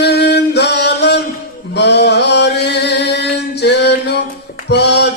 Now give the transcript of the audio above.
నిందలన్ భరించెను.